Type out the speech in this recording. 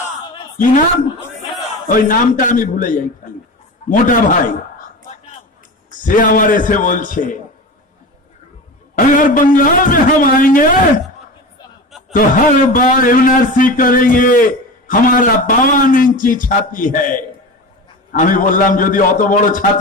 কি নাম? ওই নামটা আমি ভুলে যাই খালি, মোটা ভাই। সে আবার এসে বলছে, अगर बंगाल में हम आएंगे तो हर बार एनआरसी करेंगे, हमारा 52 इंची छाती है। আমি বললাম, যদি অত বড় ছাতি।